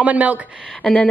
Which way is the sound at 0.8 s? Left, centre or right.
Centre.